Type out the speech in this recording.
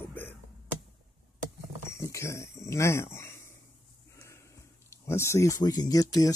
Bit. Okay, now let's see if we can get this.